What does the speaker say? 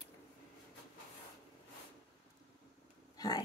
Hi.